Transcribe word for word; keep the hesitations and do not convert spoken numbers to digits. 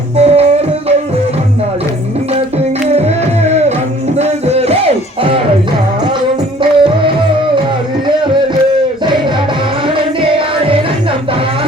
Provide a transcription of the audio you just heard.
போது சொல்லு மன்னா என்ன திங்கு வந்து யாரொன்றோ அறியலையே. செய்த தானே நானே நன்னம்.